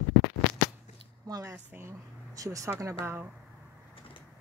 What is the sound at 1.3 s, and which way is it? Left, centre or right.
Speech, right.